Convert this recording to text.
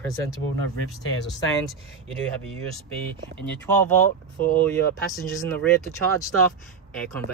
Presentable, no rips, tears or stains. You do have a USB and your 12 volt for all your passengers in the rear to charge stuff. Aircon.